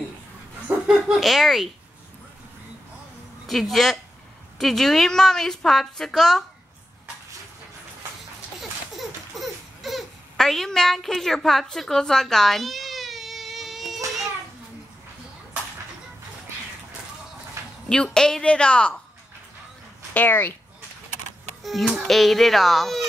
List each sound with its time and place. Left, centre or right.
0.8 s speech: centre
3.4 s a woman's voice: centre
8.5 s a sound: centre
17.8 s a woman's voice: centre
20.2 s speech: left
21.6 s speech: centre